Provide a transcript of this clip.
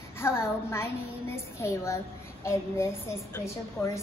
Hello, my name is Caleb, and this is Bishop Horace.